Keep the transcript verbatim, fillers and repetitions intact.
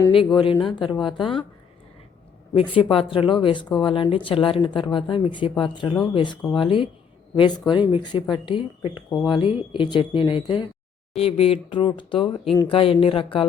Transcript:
అన్నీ గోలిన తర్వాత మిక్సీ పాత్రలో వేసుకోవాలండి. చల్లారిన తర్వాత మిక్సీ పాత్రలో వేసుకోవాలి. వేసుకొని మిక్సీ పట్టి పెట్టుకోవాలి ఈ చట్నీని అయితే. ఈ బీట్రూట్తో ఇంకా ఎన్ని రకాల.